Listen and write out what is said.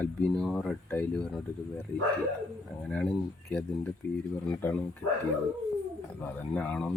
Albino red tile പറഞ്ഞിട്ടൊരു variety. അങ്ങനെയാണ് എനിക്കതിന്റെ പേര് പറഞ്ഞിട്ടാണ് കിട്ടിയത്. അത് അതന്നെയാണോ.